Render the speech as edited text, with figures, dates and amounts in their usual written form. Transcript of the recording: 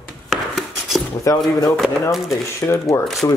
Without even opening them, they should work. So